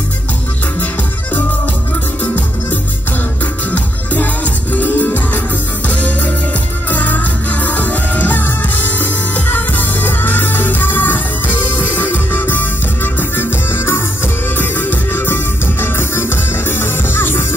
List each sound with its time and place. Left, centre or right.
3.7 s music: left